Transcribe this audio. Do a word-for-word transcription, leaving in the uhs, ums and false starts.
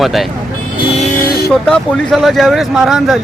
मत आहे? की स्वतः पोलिसाला ज्यावेळेस मारहाण झाली.